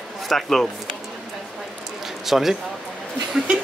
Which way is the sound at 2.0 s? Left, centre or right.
Centre.